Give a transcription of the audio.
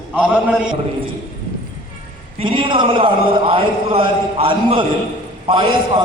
അവർണ്ണനീയ ചെയ്തു. പിന്നീട് നമ്മൾ കാണുന്നത് 1950-ൽ പയസ്.